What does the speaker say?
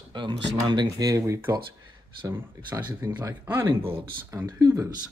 On this landing here, we've got some exciting things like ironing boards and hoovers.